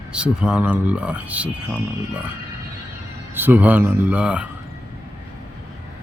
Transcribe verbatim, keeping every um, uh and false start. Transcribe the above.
সুবহানাল্লাহ, সুবহানাল্লাহ, সুবহানাল্লাহ।